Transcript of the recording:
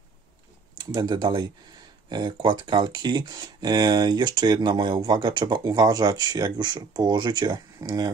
Będę dalej kładł kalki. Jeszcze jedna moja uwaga, trzeba uważać, jak już położycie.